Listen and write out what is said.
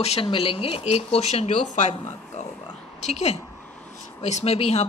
Question मिलेंगे, एक question जो 5 मार्क का होगा, ठीक है। और इसमें भी यहाँ।